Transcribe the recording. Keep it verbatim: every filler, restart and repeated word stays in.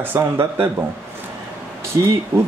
Não dá até bom. Que o